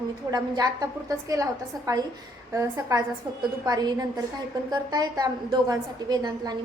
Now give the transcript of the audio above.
मी थोडा म्हणजे आत्तापुरताच केला होता सकाळी, सकाळचाच फक्त. दुपारी नंतर काही पण करता येतं दोघांसाठी, वेदांतला आणि.